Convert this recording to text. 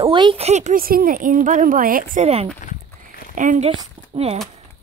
We keep pressing the end button by accident. And just, yeah.